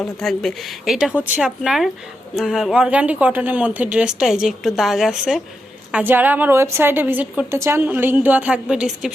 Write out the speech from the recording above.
থাকবে। এইটা হচ্ছে আপনার অর্গানডি কটনের মধ্যে ড্রেসটা, এই যে একটু দাগ আছে। আর যারা আমার ওয়েবসাইটে ভিজিট করতে চান, লিঙ্ক দেওয়া থাকবে ডিসক্রিপশন।